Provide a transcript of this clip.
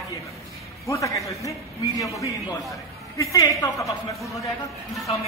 किए करें। हो सके तो इसमें मीडिया को भी इन्वॉल्व करें। इससे एक तो आपका पक्ष मजबूत हो जाएगा, जो सामने।